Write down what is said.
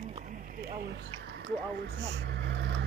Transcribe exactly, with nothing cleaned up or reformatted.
Ano, three hours. two hours na.